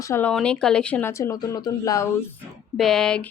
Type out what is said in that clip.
মাশাআল্লাহ অনেক কালেকশন আছে, নতুন নতুন ব্লাউজ, ব্যাগ।